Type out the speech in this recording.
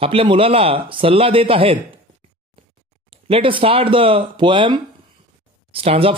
आपल्या मुलाला सल्ला देत आहेत. Let us start the poem. Stanza.